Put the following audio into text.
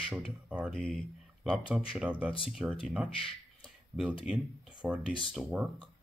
Or the laptop should have that security notch built in for this to work.